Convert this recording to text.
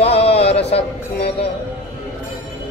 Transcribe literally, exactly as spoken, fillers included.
ରସାତ୍ମକ।